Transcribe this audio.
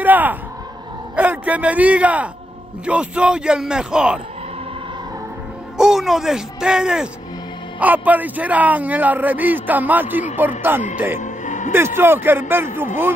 Será el que me diga, yo soy el mejor. Uno de ustedes aparecerán en la revista más importante de Soccer versus Fútbol.